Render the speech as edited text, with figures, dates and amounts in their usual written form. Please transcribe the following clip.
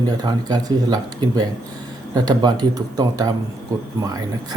แนวทางในการซื้อสลากกินแบ่ง รัฐบาลที่ถูกต้องตามกฎหมายนะครั